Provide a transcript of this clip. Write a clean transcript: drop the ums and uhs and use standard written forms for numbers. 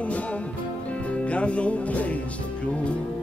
Got no place to go.